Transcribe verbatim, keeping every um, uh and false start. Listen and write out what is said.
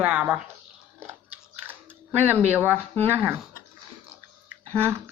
ลาบ่ ไม่ลำเบียวบ่นะฮะ ฮะ